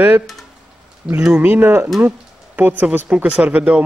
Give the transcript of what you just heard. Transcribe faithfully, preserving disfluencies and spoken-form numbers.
Pe lumină nu pot să vă spun că s-ar vedea o